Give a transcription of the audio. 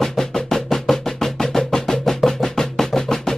(no speech)